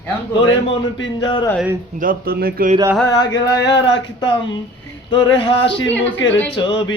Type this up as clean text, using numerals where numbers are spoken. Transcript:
তোরে মন পিঞ্জরায় যত্ন কইরা আগলায়া রাখতাম, তোরে হাসি মুখের ছবি।